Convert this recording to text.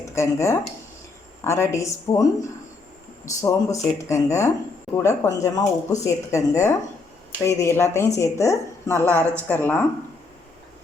சேர்த்துக்கங்க. அரை டீஸ்பூன் சோம்பு சேர்த்துக்கங்க. கூட கொஞ்சமாக உப்பு சேர்த்துக்கங்க. இப்போ இது எல்லாத்தையும் சேர்த்து நல்லா அரைச்சிக்கலாம்.